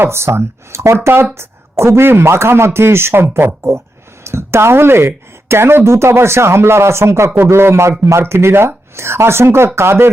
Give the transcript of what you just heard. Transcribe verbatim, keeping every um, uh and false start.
অর্থাৎ খুবই মাখামাখি সম্পর্ক। তাহলে কেন দূতাবাসে হামলার আশঙ্কা করলো মার্কিনীরা? আশঙ্কা কাদের?